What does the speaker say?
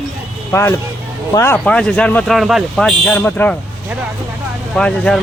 પાલ 5000માં ત્રણ, બાલ 5000માં ત્રણ, 5000.